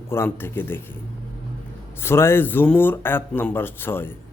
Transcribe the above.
কোরআন থেকে দেখি। সূরায়ে জুমুর আয়াত নম্বর 6।